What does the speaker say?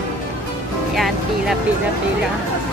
Yan, pila, pila, pila.